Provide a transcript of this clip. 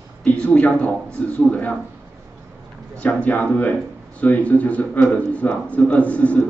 底数相同，指数怎样？相加，对不对？所以这就是2的几次啊？是24次。